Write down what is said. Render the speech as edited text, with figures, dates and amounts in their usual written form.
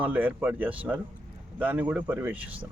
ఏర్పాటు చేస్తున్నారు, దాన్ని కూడా పర్యవేక్షిస్తున్నాం.